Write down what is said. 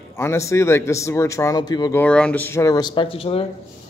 Honestly, like, this is where Toronto people go around just to try to respect each other.